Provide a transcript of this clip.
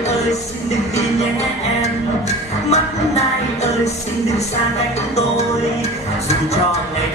Ơi xin đừng đi nhé em, mắt này ơi xin đừng xa cách tôi, dù cho ngày.